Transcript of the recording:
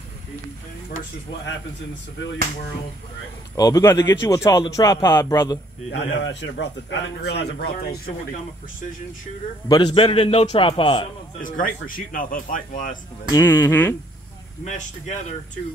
Versus what happens in the civilian world. Oh, we're going to have to get you a taller tripod, brother. Yeah, I know. I should have brought the. I didn't realize I brought those shorty. Become a precision shooter. But it's better than no tripod. It's great for shooting off of height wise. Mm-hmm. Mesh together to.